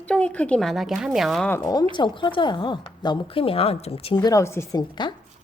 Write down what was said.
색종이 크기만하게 하면 엄청 커져요. 너무 크면 좀 징그러울 수 있으니까.